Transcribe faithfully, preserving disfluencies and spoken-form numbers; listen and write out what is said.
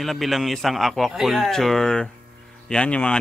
Bilang isang aquaculture. Yan yung mga